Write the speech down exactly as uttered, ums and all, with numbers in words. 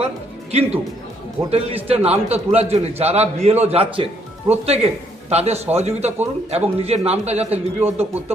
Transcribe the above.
কিন্তু ভোটার লিস্টে নামটা তোলার জন্য যারা বিএলও যাচ্ছে, প্রত্যেকে তাদের সহযোগিতা করুন এবং নিজের নামটা যাতে লিপিবদ্ধ করতে।